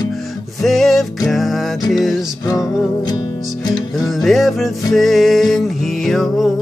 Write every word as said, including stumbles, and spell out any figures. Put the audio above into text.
They've got his bones and everything he owns.